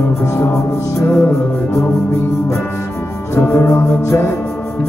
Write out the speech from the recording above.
Push on the shove, it don't mean much. Joker on a jack.